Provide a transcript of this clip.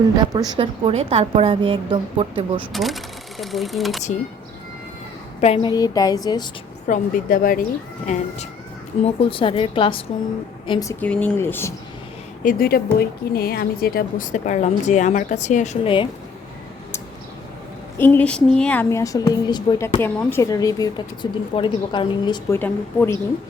রুমটা পরিষ্কার করে তারপরে আমি একদম পড়তে বসবো। একটা বই কিনেছি, Primary Digest from Bidyabari and Mukul স্যারের classroom MCQ in English. এই দুইটা বই কিনে আমি যেটা বুঝতে পারলাম যে আমার কাছে আসলে ইংলিশ নিয়ে আমি আসলে ইংলিশ বইটা কেমন সেটা রিভিউটা কিছুদিন পরে দিব, কারণ ইংলিশ বইটা আমি পড়িনি।